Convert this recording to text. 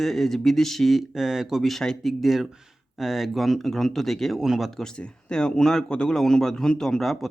এই যে বিদেশি কবি সাহিত্যিকদের গ্রন্থ থেকে অনুবাদ করছে। তো ওনার কতগুলো অনুবাদ গ্রন্থ আমরা।